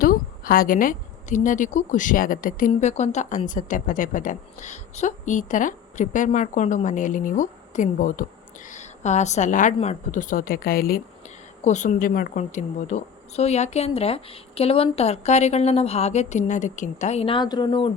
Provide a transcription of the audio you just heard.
ಹಾಗೆಯೇ ತಿನ್ನೋದಕ್ಕೂ ಖುಷಿಯಾಗುತ್ತೆ, ತಿನ್ನಬೇಕು ಅಂತ ಅನಿಸುತ್ತೆ ಪದೇ ಪದೇ. ಸೊ ಈ ಥರ ಪ್ರಿಪೇರ್ ಮಾಡಿಕೊಂಡು ಮನೆಯಲ್ಲಿ ನೀವು ತಿನ್ಬೋದು. ಸಲಾಡ್ ಮಾಡ್ಬೋದು ಸೌತೆಕಾಯಲ್ಲಿ, ಕೋಸಂಬರಿ ಮಾಡ್ಕೊಂಡು ತಿನ್ಬೋದು. ಸೊ ಯಾಕೆ ಅಂದರೆ ಕೆಲವೊಂದು ತರಕಾರಿಗಳನ್ನ ನಾವು ಹಾಗೆ ತಿನ್ನೋದಕ್ಕಿಂತ ಏನಾದ್ರೂ.